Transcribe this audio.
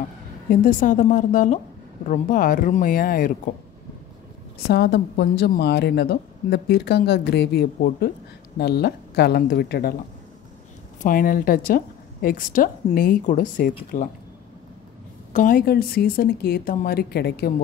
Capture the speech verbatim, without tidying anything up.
எந்த சாதமாக இருந்தாலும் ரொம்ப அருமையாக இருக்கும். சாதம் கொஞ்சம் மாறினதும் இந்த பீர்க்கங்காய் கிரேவியை போட்டு நல்லா கலந்து விட்டுடலாம். ஃபைனல் டச்சாக எக்ஸ்ட்ரா நெய் கூட சேர்த்துக்கலாம். காய்கள் சீசனுக்கு ஏற்ற மாதிரி கிடைக்கும்.